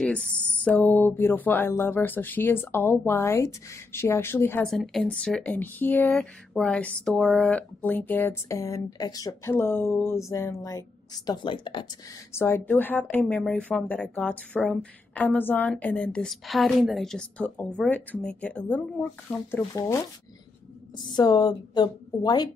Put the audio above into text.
She is so beautiful. I love her. So she is all white. She actually has an insert in here where I store blankets and extra pillows and like stuff like that. So I do have a memory foam that I got from Amazon, and then this padding that I just put over it to make it a little more comfortable. So the white